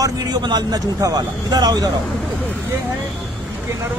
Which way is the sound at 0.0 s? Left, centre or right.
Right.